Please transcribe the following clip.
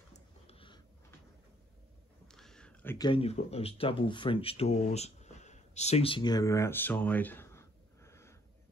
Again, you've got those double French doors, seating area outside.